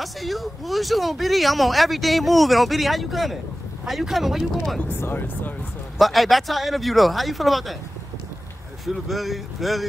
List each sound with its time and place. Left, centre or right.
0.0 s speech: centre
4.8 s speech: left
5.9 s speech: centre
8.8 s speech: centre